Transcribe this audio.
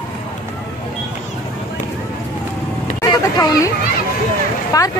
ତ ଦେଖାଉନି ପାର୍କ।